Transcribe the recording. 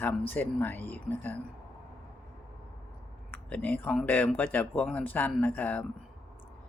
ทำเส้นใหม่อีกนะครับ ตัวนี้ของเดิมก็จะพ่วงสั้นๆนะครับ